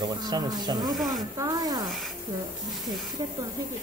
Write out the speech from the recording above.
번 칠하면서 칠하면서 여러 번 쌓아야 그 밑에 칠했던 색이.